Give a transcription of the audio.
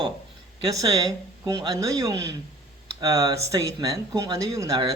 Kasi kung ano yung statement, kung ano yung narrative,